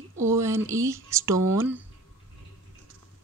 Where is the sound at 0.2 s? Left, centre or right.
Centre.